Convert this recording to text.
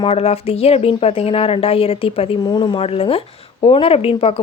Model of the year அப்படின்னு பார்த்தீங்கன்னா 2013 மாடலுங்க. ஓனர் அப்படின்னு பார்க்கும்.